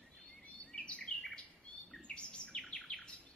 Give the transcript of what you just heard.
(no speech)